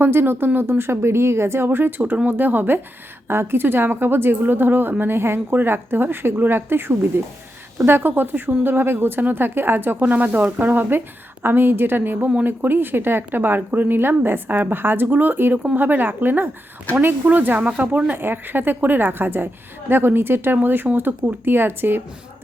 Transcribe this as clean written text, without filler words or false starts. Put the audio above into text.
এখন যে নতুন নতুন সব বেরিয়ে গেছে, অবশ্যই ছোটোর মধ্যে হবে। কিছু জামা কাপড় যেগুলো ধরো মানে হ্যাং করে রাখতে হয় সেগুলো রাখতে সুবিধে। তো দেখো কত সুন্দরভাবে গোছানো থাকে। আর যখন আমার দরকার হবে আমি যেটা নেব মনে করি সেটা একটা বার করে নিলাম, ব্যাস। আর ভাঁজগুলো এরকমভাবে রাখলে না অনেকগুলো জামা কাপড় না একসাথে করে রাখা যায়। দেখো নিচেরটার মধ্যে সমস্ত কুর্তি আছে।